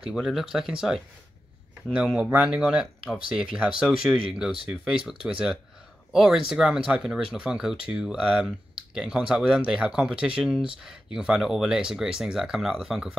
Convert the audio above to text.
What it looks like inside. No more branding on it. Obviously, if you have socials, you can go to Facebook, Twitter, or Instagram and type in Original Funko to get in contact with them. They have competitions. You can find out all the latest and greatest things that are coming out of the Funko.